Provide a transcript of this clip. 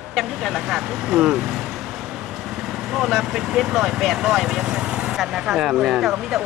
ยังคือกันล่ะค่ะ โลละเป็น 700 800 ไปจั่งซั้นกันนะคะ แม่น เจ้าก็มีแต่